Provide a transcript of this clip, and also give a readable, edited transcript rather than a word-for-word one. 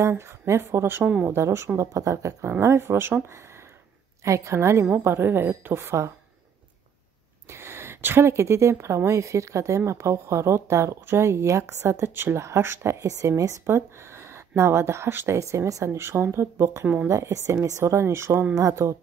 Мефурашон, модарошон да подарка кунанд, намефурашон, ай канали мо барои ваё тӯҳфа. Чӣ хеле ки дидем, прямой эфир кардем, апаву хоҳаро, дар уҷа 148-та СМС буд, 98-та СМСа нишон дод, боқимонда СМСҳоро нишон надод.